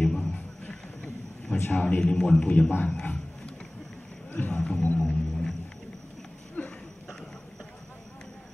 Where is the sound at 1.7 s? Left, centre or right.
Left.